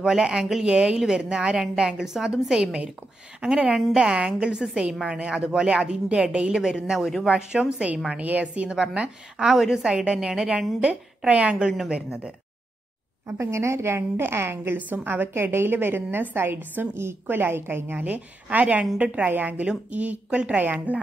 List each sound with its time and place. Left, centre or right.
0.0 s a woman's voice: centre
8.2 s a woman's voice: right
9.4 s a woman's voice: centre
13.4 s a woman's voice: right
14.8 s a woman's voice: right
16.9 s a woman's voice: right
17.3 s a woman's voice: right
17.9 s a woman's voice: right